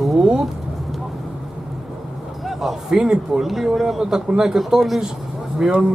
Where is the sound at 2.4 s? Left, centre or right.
Centre.